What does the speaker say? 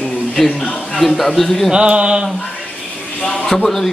Game tak habis lagi. Cabut lagi.